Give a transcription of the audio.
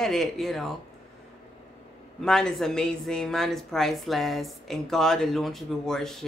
It, you know. Man is amazing, man is priceless, and God alone should be worshipped.